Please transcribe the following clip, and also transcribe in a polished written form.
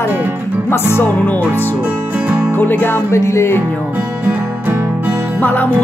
Ma sono un orso con le gambe di legno. Ma la